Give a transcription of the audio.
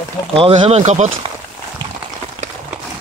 Abi hemen kapat.